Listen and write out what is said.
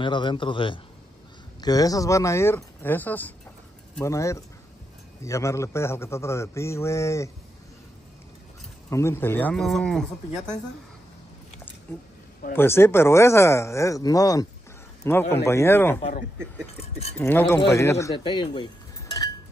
Era dentro de... Que esas van a ir, esas van a ir. Y ya me le pegas al que está atrás de ti, güey. No anden peleando. ¿No son piñatas esas? Pues sí, pero esa, no al compañero. No al compañero. Que te peguen, güey.